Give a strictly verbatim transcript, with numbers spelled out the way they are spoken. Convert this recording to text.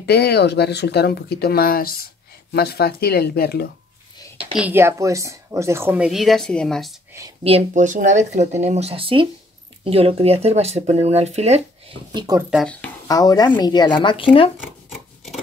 Os va a resultar un poquito más, más fácil el verlo. Y ya pues os dejo medidas y demás. Bien, pues una vez que lo tenemos así, yo lo que voy a hacer va a ser poner un alfiler y cortar. Ahora me iré a la máquina.